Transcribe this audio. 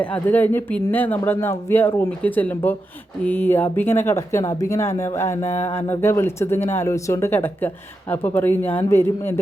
അത് കഴിഞ്ഞ് പിന്നെ നമ്മുടെ നവ്യ റൂമിലേക്ക് ചെല്ലുമ്പോൾ ഈ അബി ഇങ്ങനെ കിടക്കുകയാണ്. അബി ഇങ്ങനെ അനർഘ വിളിച്ചത് ഇങ്ങനെ ആലോചിച്ചുകൊണ്ട് കിടക്കുക. അപ്പോൾ പറയും, ഞാൻ വരും, എന്റെ.